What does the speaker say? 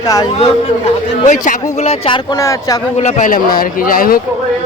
আসবো। ওই চাকুগুলা, চারকোনা চাকুগুলা পাইলাম না আর কি, যাই হোক।